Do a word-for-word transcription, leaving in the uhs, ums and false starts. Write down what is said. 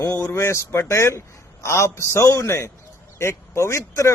હું ઉર્વેશ પટેલ આપ સૌને એક પવિત્ર.